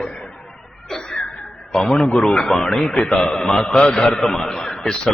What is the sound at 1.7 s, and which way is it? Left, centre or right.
A man's voice, centre.